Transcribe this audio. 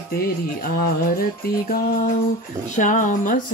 तेरी आरती गाऊं श्याम।